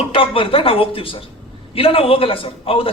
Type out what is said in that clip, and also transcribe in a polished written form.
Talk ಬರುತ್ತೆ, ನಾವು ಹೋಗ್ತೀವಿ ಸರ್. ಇಲ್ಲ, ನಾವು ಹೋಗಲ್ಲ ಸರ್. ಹೌದಾ?